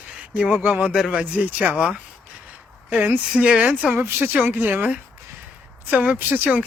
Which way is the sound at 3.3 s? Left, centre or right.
Right.